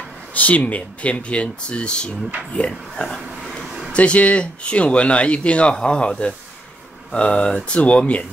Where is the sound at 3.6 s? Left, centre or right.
Centre.